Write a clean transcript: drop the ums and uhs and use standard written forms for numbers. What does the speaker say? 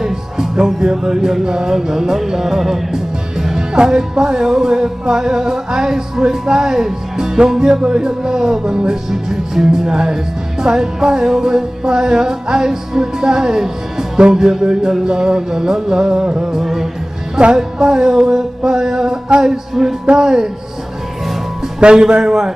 Don't give her your love, love, love, love. Fight fire with fire, ice with ice. Don't give her your love unless she treats you nice. Fight fire with fire, ice with ice. Don't give her your love, love, love, love. Fight fire with fire, ice with ice. Thank you very much.